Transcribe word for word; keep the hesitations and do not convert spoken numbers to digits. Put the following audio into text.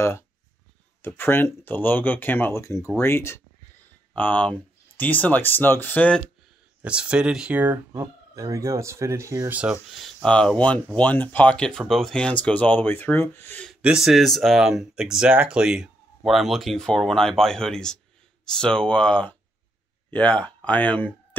The print, the logo came out looking great. Um, decent, like snug fit. It's fitted here. Oh, there we go. It's fitted here. So, uh, one, one pocket for both hands goes all the way through. This is, um, exactly what I'm looking for when I buy hoodies. So, uh, yeah, I am